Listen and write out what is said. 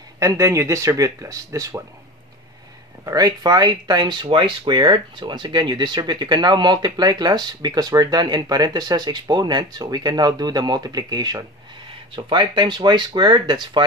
And then you distribute, class, this one. Alright, 5 times y squared. So once again, you distribute. You can now multiply, class, because we're done in parenthesis exponent. So we can now do the multiplication. So 5 times y squared, that's